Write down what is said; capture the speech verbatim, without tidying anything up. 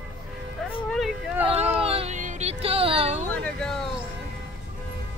I don't wanna go. I don't want you to go. I don't wanna go.